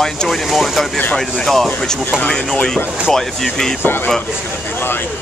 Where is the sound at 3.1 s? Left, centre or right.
Centre.